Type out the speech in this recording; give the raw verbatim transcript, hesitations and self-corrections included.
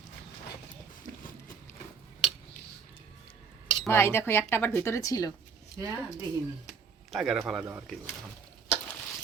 মা, এই দেখো একটা আবার ভেতরে ছিল। হ্যাঁ, দেখিনি। টাকাটা ফালা দেওয়া আর কি এখন।